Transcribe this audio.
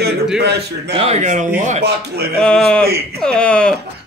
Under pressure now. Now I gotta He's watch. buckling as we speak.